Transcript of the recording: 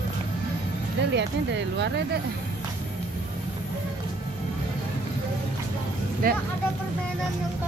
Udah lihatnya dari luar ya, Dek. Dek. Ada permainan yang.